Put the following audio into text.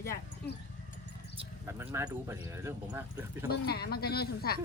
ได้ บัดมันมาดูบัดนี้เริ่มบ่มากเลยพี่น้อง เบื้องหน้ามันก็ย่อยสมสะ